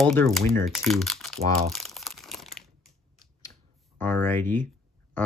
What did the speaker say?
Calder winner, too. Wow. Alrighty.